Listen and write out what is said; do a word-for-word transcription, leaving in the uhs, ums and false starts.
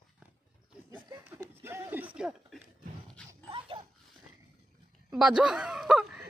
Bajo.